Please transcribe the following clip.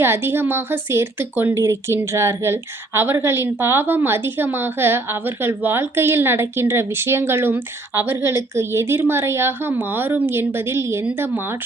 அதிகமாக சேர்த்து கொண்டிருக்கின்றார்கள். அவர்களின் பாவம் அதிகமாக அவர்கள் வாழ்க்கையில் நடக்கின்ற விஷயங்களும் அவர்களுக்கு எதிர்மறையாக மாறும் என்பதில் எந்த மாற்று.